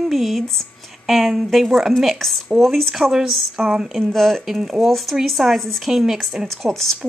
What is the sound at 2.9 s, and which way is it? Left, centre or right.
Speech, centre.